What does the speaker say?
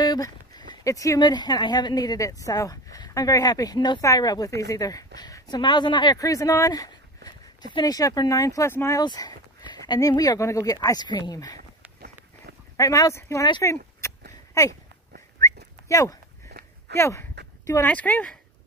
It's humid and I haven't needed it, so I'm very happy. No thigh rub with these either. So Miles and I are cruising on to finish up our 9+ miles, and then we are going to go get ice cream. All right, Miles, you want ice cream? Hey, yo, yo, do you want ice cream?